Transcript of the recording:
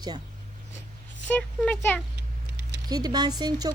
Sıkmayacağım. Kedi, ben seni çok